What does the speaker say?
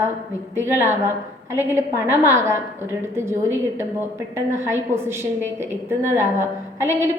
വ്യക്തികളാവാം, അല്ലെങ്കിൽ പണമാകാം, ഒരിടത്ത് ജോലി കിട്ടുമ്പോൾ പെട്ടെന്ന് ഹൈ പൊസിഷനിലേക്ക് എത്തുന്നതാവാം, അല്ലെങ്കിൽ.